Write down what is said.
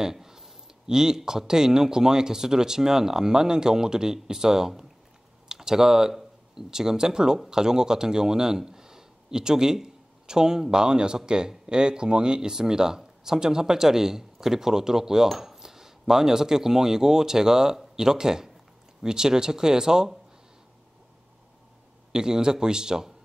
이 겉에 있는 구멍의 개수들을 치면 안 맞는 경우들이 있어요. 제가 지금 샘플로 가져온 것 같은 경우는 이쪽이 총 46개의 구멍이 있습니다. 3.38짜리 그리프로 뚫었고요. 46개 구멍이고 제가 이렇게 위치를 체크해서 여기 은색 보이시죠?